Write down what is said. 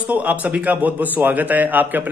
दोस्तों, आप सभी का बहुत बहुत स्वागत है आपके अपने।